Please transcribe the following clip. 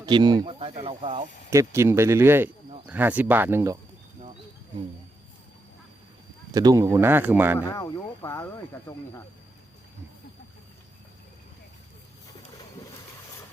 กิน มาตายแต่เราขาว เก็บกินไปเรื่อยๆ50 บาทหนึ่งดอก เนาะ จะดุ้งกับหัวหน้าคือมานฮะ อ้าวโยป่าเอ้ยกระจงนี่ฮะ